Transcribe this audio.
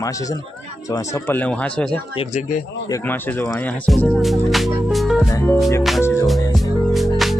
માસી છે ને, જો આ ચપ્પલ ને એવું હાંસવે છે એક જગ્યાએ. એક માસી જો અહીંયા હાંસવે છે અને એક માસી જો અહીંયા છે.